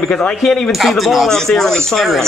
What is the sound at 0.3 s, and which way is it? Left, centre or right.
Speech, centre.